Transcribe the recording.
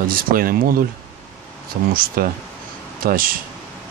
Дисплейный модуль, потому что тач.